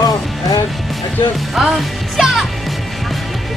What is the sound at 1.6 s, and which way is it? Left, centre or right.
Music, centre.